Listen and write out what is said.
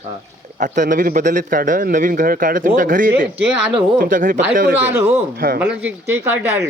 आता नवीन बदललेत कार्ड, नवीन घर कार्ड तुमच्या घरी येते. ते आलं हो. तुमच्या घरी पत्त्यावर येते. बायकोला आलं हो. मला ते कार्ड आलं.